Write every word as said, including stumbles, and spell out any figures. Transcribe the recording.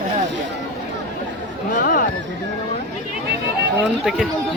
ওখান থেকে।